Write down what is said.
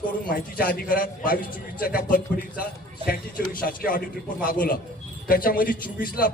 करून माहितीच्या अधिकारात 22-24च्या त्या पतपेढीचा स्टॅट्युटरी शासकीय ऑडिट रिपोर्ट मागवला. त्याच्यामध्ये 24ला.